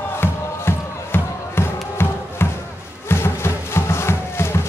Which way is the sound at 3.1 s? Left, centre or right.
Left.